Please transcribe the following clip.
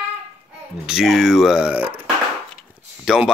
Don't